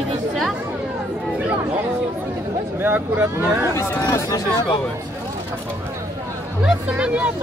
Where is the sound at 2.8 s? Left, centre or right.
Right.